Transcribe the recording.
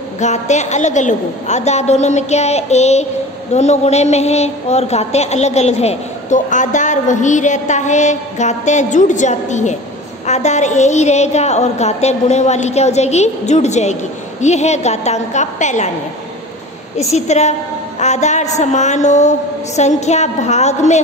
घातें अलग अलग हो, आधार दोनों में क्या है, ए, दोनों गुणे में है और घातें अलग अलग है, तो आधार वही रहता है, घातें जुड़ जाती है। आधार ए ही रहेगा और घातें गुणे वाली क्या हो जाएगी, जुड़ जाएगी। ये है घातांक का पहला नियम। इसी तरह आधार समान हो, संख्या भाग में।